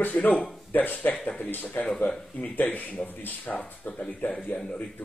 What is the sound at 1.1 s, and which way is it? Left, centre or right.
Speech, left.